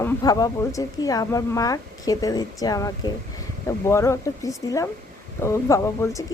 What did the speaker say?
বাবা বলছে কি আমার মা খেতে দিচ্ছে আমাকে, বড় একটা পিস দিলাম, তো বাবা বলছে কি।